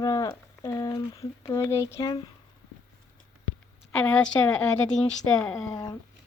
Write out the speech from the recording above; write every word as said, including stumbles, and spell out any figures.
E, böyleyken arkadaşlar, öyle diyeyim işte. E,